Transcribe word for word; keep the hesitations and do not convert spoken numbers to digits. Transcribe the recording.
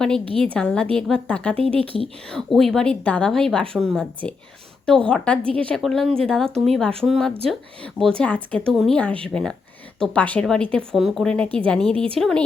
ওখানে গিয়ে জানলা দিয়ে একবার তাকাতেই দেখি ওই বাড়ির দাদাভাই বাসন মাজছে। তো হঠাৎ জিজ্ঞাসা করলাম যে দাদা তুমি বাসন মাজছো? বলছে আজকে তো উনি আসবে না। তো পাশের বাড়িতে ফোন করে নাকি জানিয়ে দিয়েছিল, মানে।